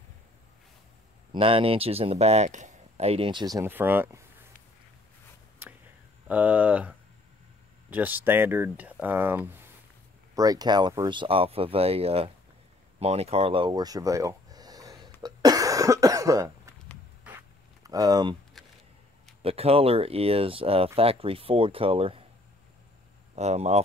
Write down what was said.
9 inches in the back, 8 inches in the front. Just standard brake calipers off of a Monte Carlo or Chevelle. The color is factory Ford color, off.